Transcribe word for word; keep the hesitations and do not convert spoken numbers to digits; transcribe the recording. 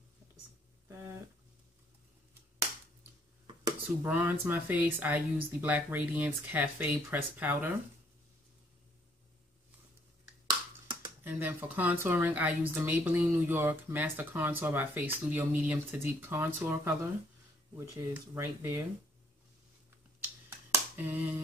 Just like that. To bronze my face, I use the Black Radiance Cafe Pressed Powder. And then for contouring, I use the Maybelline New York Master Contour by Face Studio Medium to Deep Contour Color, which is right there. And